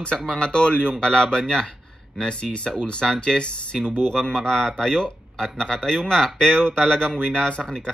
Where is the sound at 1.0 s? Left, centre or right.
Left.